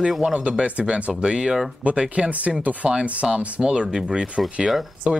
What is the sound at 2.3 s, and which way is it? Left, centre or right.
Speech, right.